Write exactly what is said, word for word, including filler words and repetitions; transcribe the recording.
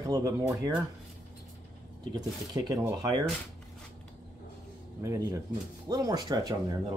A little bit more here to get this to kick in a little higher. Maybe I need a little more stretch on there, and that'll